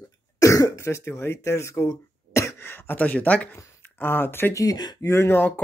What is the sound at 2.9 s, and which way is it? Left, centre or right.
Speech, left.